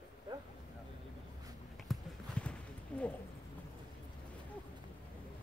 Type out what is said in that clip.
Ja?